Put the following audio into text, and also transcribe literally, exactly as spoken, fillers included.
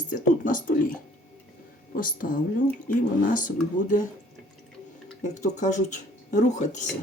Тут на столі поставлю, і вона собі буде, як то кажуть, рухатися.